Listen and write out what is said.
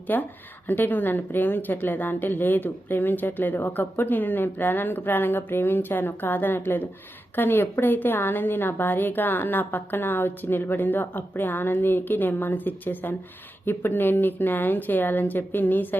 అంటే నువ్వు నన్ను ప్రేమించట్లేదా అంటే లేదు, ప్రేమించట్లేదు. ఒకప్పుడు నేను ప్రాణానికి ప్రాణంగా ప్రేమించాను, కాదనట్లేదు. కానీ ఎప్పుడైతే ఆనంది నా భార్యగా నా పక్కన వచ్చి నిలబడిందో అప్పుడే ఆనందికి నేను మనసు ఇచ్చేశాను. ఇప్పుడు నేను నీకు న్యాయం చేయాలని చెప్పి నీ